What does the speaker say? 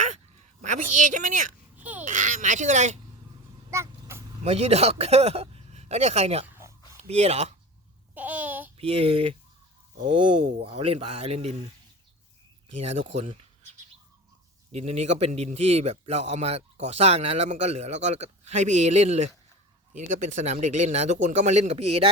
หมาพี่เอใช่ไหมเนี่ย หมาชื่ออะไร มายืดดอก แล้วเนี่ยใครเนี่ย พี่เอเหรอ เอ พี่เอ โอ้เอาเล่นไปเล่นดิน นี่นะทุกคน ดินอันนี้ก็เป็นดินที่แบบเราเอามาก่อสร้างนะ แล้วมันก็เหลือแล้วก็ให้พี่เอเล่นเลย นี่ก็เป็นสนามเด็กเล่นนะ ทุกคนก็มาเล่นกับพี่เอได้